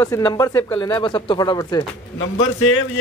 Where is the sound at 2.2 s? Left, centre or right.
Left.